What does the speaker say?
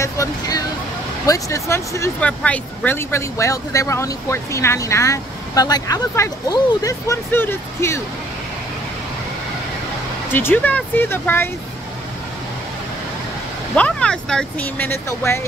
Swim shoes, which the swim shoes were priced really, really well because they were only $14.99. But like, I was like, ooh, this swimsuit is cute. Did you guys see the price? Walmart's 13 minutes away.